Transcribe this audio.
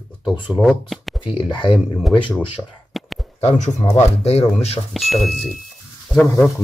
التوصيلات في اللحام المباشر والشرح. تعالوا نشوف مع بعض الدايرة ونشرح بتشتغل إزاي. زي ما حضراتكم.